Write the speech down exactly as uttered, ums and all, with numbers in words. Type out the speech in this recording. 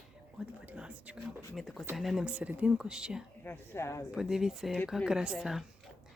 От, будь ласка, ми тако заглянемо всерединку ще. Красавець. Подивіться, яка краса.